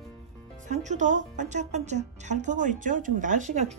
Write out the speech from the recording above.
상추도 반짝반짝 잘 크고 있죠. 지금 날씨가